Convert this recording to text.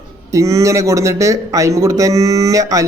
ഇങ്ങനെ കൊടുന്നിട്ട് അയിമ കൂടെ തന്നെ.